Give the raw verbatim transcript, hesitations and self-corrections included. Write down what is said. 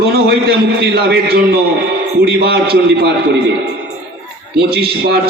ব্রণ হইতে মুক্তি লাভের জন্য কুড়ি বার চণ্ডীপাঠ করিবে, পঁচিশ বার।